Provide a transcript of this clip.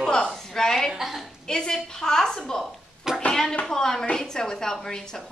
Close, right? Is it possible for Anne to pull on Maritza without Maritza